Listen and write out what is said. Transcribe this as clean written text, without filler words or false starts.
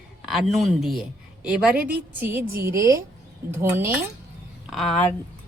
আর নুন দিয়ে। এবারে দিচ্ছি জিরে, ধনে আর